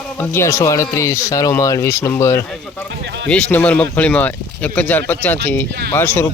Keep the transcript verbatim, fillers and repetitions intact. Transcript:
અગિયારસો આડત્રીસ સારો માલ વીસ નંબર. વીસ નંબર મગફળીમાં એક હજાર પચાસથી બારસો.